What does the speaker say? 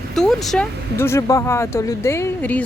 Тут же дуже багато людей.